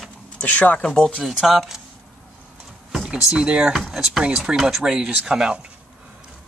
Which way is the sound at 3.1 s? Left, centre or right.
Centre.